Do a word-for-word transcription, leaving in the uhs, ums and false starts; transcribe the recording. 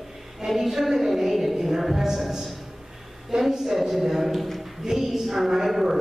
And he took it and ate it in their presence. Then he said to them, "These are my words.